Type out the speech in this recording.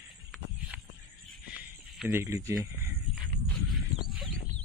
ये देख लीजिए।